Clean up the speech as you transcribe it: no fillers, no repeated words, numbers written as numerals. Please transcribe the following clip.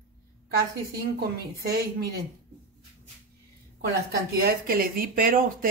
Casi 5, 6, miren. Con las cantidades que les di, pero ustedes.